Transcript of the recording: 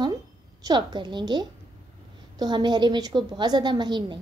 हम चॉप कर लेंगे। तो हमें हरी मिर्च को बहुत ज़्यादा महीन नहीं।